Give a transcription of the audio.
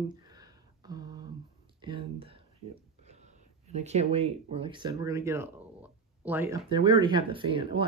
And I can't wait. Like I said, we're going to get a light up there. We already have the fan. Well,